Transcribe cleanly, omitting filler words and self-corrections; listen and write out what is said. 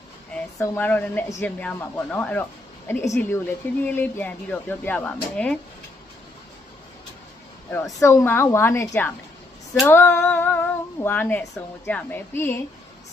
အဲစုံမှာတော့နည်းနည်းအရစ်များမှာပေါ့နော်။အဲ့တော့အဲ့ဒီအရစ်လေးကိုလည်းဖြည်းဖြည်းလေးပြန်ပြီးတော့ပြောပြပါမယ်။အဲ့တော့စုံမှာဝါးနဲ့ကြမယ်။စုံဝါးနဲ့စုံကိုကြမယ်။ပြီးရင်